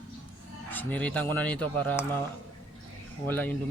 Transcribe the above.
Siniritan ko na nito para mawala yung dumi.